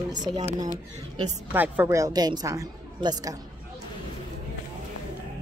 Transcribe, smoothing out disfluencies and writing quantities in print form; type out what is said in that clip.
So y'all know it's like for real game time. Let's go.